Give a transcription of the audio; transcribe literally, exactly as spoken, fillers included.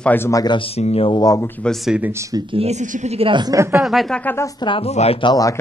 Faz uma gracinha ou algo que você identifique. né? E esse tipo de gracinha tá, vai estar cadastrado lá. Vai estar lá.